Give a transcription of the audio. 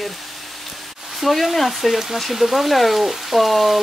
В свое мясо я, значит, добавляю